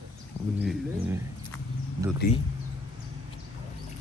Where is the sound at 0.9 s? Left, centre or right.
Centre.